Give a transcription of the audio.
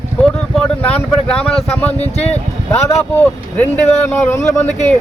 కోడూరుపాడు, నాన్నపేట గ్రామాలకు సంబంధించి దాదాపు 2400 మందికి